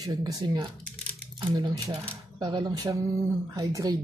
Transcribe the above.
Kasi nga, ano lang siya, para lang siyang high grade.